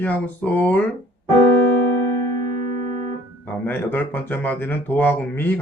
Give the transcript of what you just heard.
C하고 솔, 그 다음에 여덟 번째 마디는 도하고 미.